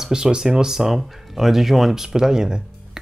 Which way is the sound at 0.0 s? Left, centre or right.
Right.